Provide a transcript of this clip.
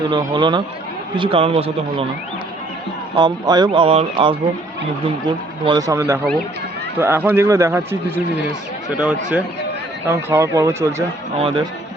এগুলো হলো না, কিছু কারণবশত হলো না। I hope আবার আসবো মকদুমপুর, তোমাদের সামনে দেখাবো। তো এখন যেগুলো দেখাচ্ছি কিছু কিছু জিনিস, সেটা হচ্ছে এখন খাওয়ার পর্ব চলছে আমাদের।